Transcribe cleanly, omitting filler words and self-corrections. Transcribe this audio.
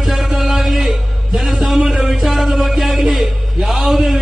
ವಿಚಾರದಲ್ಲಾಗ್ಲಿ, ಜನಸಾಮಾನ್ಯರ ವಿಚಾರದ ಬಗ್ಗೆ ಆಗಲಿ, ಯಾವುದೇ.